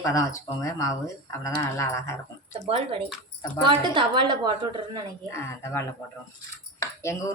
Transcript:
பதம் வச்சுக்கோங்க மாவு, அவ்வளோதான், நல்லா அழகாக இருக்கும். தபால் வடை. தபால். போட்டு தபாலில் போட்டு விட்றேன்னு நினைக்கிறேன். தபாலில் போட்டுருவோம். எங்கள் ஊர்.